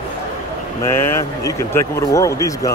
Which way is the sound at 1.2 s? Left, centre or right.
Centre.